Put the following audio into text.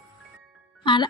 আর